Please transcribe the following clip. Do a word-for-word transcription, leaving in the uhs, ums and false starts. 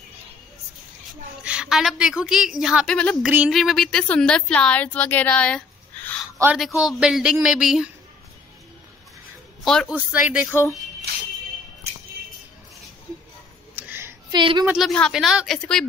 And अब देखो कि यहाँ पे मतलब ग्रीनरी में भी इतने सुंदर फ्लावर्स वगैरह है, और देखो बिल्डिंग में भी, और उस साइड देखो फिर भी मतलब यहाँ पे ना ऐसे कोई।